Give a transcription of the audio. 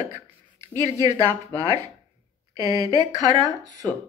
Bir girdap var ve kara su.